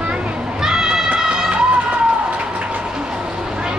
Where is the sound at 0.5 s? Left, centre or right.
Centre.